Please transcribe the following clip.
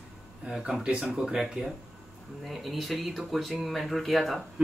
Competition को crack किया? हमने इनिशियली तो कोचिंग में एनरोल किया था।